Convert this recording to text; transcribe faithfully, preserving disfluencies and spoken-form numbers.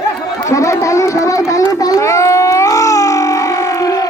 সবাই তালি, সবাই তালি, তালি।